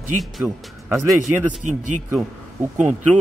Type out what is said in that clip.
Indicam, as legendas que indicam o controle.